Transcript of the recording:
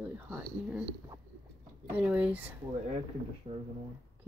Really hot in here. Anyways. Well, the air conditioner isn't on.